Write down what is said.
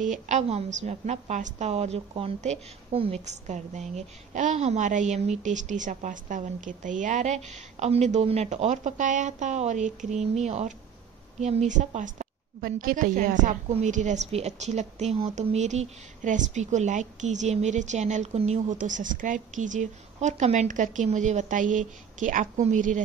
अब हम इसमें अपना पास्ता और जो कॉर्न थे वो मिक्स कर देंगे। यह हमारा यम्मी टेस्टी सा पास्ता बनके तैयार है। हमने 2 मिनट और पकाया था और ये क्रीमी और यम्मी सा पास्ता बनके तैयार है। आपको मेरी रेसिपी अच्छी लगती हो तो मेरी रेसिपी को लाइक कीजिए, मेरे चैनल को न्यू हो तो सब्सक्राइब कीजिए और कमेंट करके मुझे बताइए कि आपको मेरी।